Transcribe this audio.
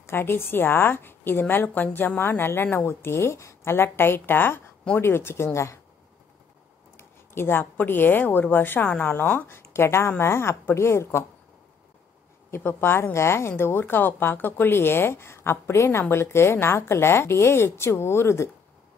கடைசியாக இது மேலே கொஞ்சமாக நல்லெண்ணெய் ஊற்றி நல்லா டைட்டாக மூடி வச்சுக்கோங்க. இது அப்படியே ஒரு வருஷம் ஆனாலும் கெடாமல் அப்படியே இருக்கும். இப்போ பாருங்கள், இந்த ஊறுகாவை பார்க்கக்குள்ளேயே அப்படியே நம்மளுக்கு நாக்கில் அப்படியே எச்சி ஊறுது.